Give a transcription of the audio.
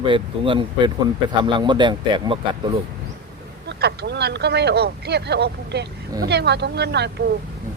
ไปถุงเงินเป็นคนไปทำรังมดแดงแตกมากัดตัวลูก มากัดถุงเงินก็ไม่ออกเรียกให้ออกพุงแดง เออ มดแดงเอาถุงเงินหน่อยปู่